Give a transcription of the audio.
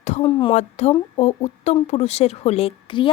মধ্যম ও উত্তম পুরুষের হলে ক্রিয়া।